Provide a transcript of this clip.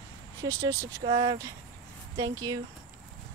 If you're still subscribed, thank you.